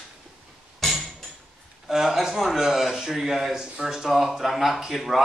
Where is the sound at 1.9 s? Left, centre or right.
Centre.